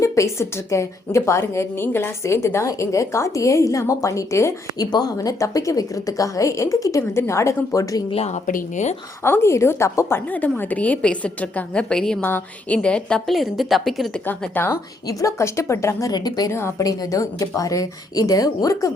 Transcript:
பேசிட்டு இருக்க? இங்க பாருங்க, நீங்களா சேர்ந்து தான் எங்க கார்த்தியை இல்லாம பண்ணிட்டு இப்போ அவனை தப்பிக்க வைக்கிறதுக்காக எங்க கிட்ட வந்து நாடகம் போடுறீங்களா அப்படின்னு அவங்க ஏதோ தப்பு பண்ணாத மாதிரியே பேசிட்டு இருக்காங்க. பெரியம்மா இந்த தப்புல இருந்து தப்பிக்கிறதுக்காக தான் இவ்வளோ கஷ்டப்படுறாங்க ரெண்டு பேரும் அப்படின்னதும், இங்க பாரு, இந்த ஊருக்கு